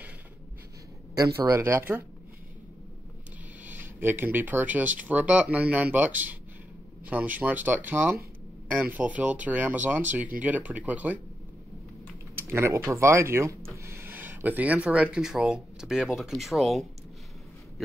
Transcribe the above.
Infrared adapter. It can be purchased for about 99 bucks from schmartz.com and fulfilled through Amazon, so you can get it pretty quickly. And it will provide you with the infrared control to be able to control your